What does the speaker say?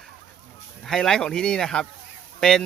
ไฮไลท์ของที่นี่นะครับ เป็น